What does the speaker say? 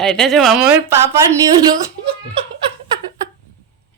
আর এটা হচ্ছে মামামের পাপার নিউ লুক।